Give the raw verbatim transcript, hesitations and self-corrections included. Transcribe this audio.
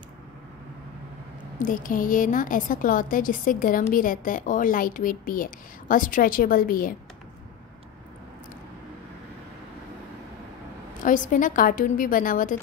देखें, ये ना ऐसा क्लॉथ है जिससे गर्म भी रहता है और लाइट वेट भी है और स्ट्रेचेबल भी है। और इस पे ना कार्टून भी बना हुआ था।